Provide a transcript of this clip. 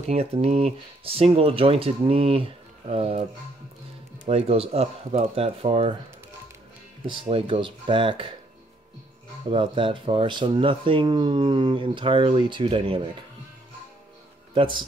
Looking at the knee, single jointed knee, leg goes up about that far. This leg goes back about that far, so nothing entirely too dynamic. That's